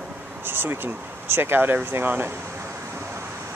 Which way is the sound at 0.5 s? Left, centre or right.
Right.